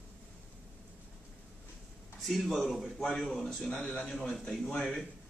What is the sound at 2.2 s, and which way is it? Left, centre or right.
Speech, centre.